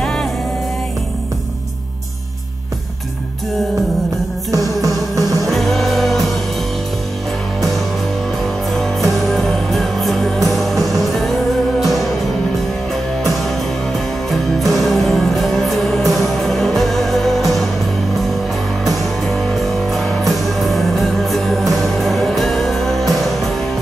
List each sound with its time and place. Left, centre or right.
0.0 s music: centre
4.5 s music: right
5.5 s music: centre
9.3 s music: centre
13.9 s music: centre
18.9 s music: centre